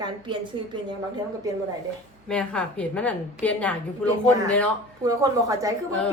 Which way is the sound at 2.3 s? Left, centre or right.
Centre.